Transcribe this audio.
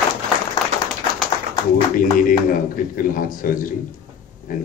Who will be needing critical heart surgery. And